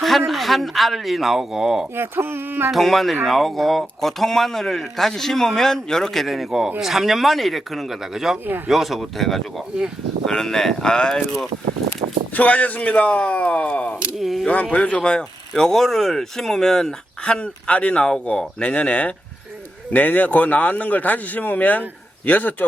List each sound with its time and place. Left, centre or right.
0.0 s speech: centre
2.0 s speech: right
2.7 s speech: centre
12.3 s speech: left
14.2 s speech: centre
14.4 s speech: left